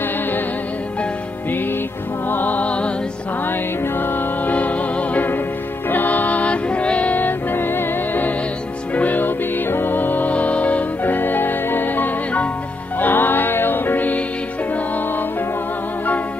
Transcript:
Because I know the heavens will be open. I'll meet the one.